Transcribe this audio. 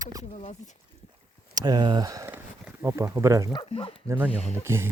Хочу вилазити. Опа, обережно. Не на нього не кинь.